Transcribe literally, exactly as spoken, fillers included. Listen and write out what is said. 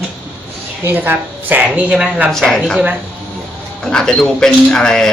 นี่นะครับ แสงนี่ใช่ไหมลำแสงนี่ใช่ไหม มันอาจจะดูเป็นอะไร